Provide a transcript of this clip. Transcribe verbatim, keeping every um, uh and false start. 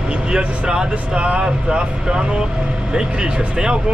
E, e as estradas tá, tá ficando bem críticas. Tem alguns